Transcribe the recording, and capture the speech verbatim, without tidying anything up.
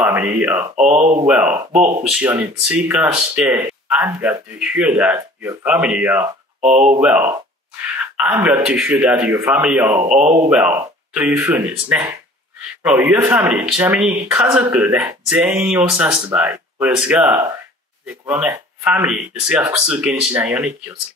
Family are all well を後ろに追加して、 I'm glad to hear that your family are all well. I'm glad to hear that your family are all well というふうにですね。この your family、ちなみに家族ね、全員を指す場合、これですが、でこのね、family ですが、複数形にしないように気をつけ。